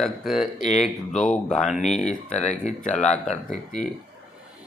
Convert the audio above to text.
तक एक दो घानी इस तरह की चला करती थी।